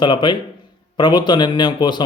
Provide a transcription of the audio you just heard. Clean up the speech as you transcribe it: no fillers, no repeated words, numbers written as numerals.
సంస్థలపై ప్రభుత్వ నిర్ణయం కోసం.